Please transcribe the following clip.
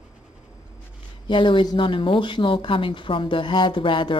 Yellow is non-emotional, coming from the head rather.